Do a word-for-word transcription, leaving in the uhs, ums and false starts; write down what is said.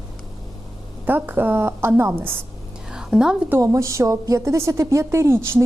Так, е, анамнез. Нам відомо, що п'ятдесятип'ятирічний